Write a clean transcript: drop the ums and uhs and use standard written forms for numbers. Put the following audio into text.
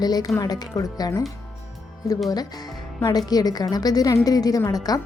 ഉള്ളിലേക്ക് മടക്കി കൊടുക്കുകയാണ്. ഇതുപോലെ മടക്കിയെടുക്കുകയാണ്. അപ്പോൾ ഇത് രണ്ട് രീതിയിൽ മടക്കാം.